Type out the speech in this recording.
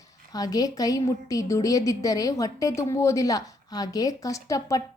ಹಾಗೆ ಕೈ ಮುಟ್ಟಿ ದುಡಿಯದಿದ್ದರೆ ಹೊಟ್ಟೆ ತುಂಬುವುದಿಲ್ಲ. ಹಾಗೆ ಕಷ್ಟಪಟ್ಟು.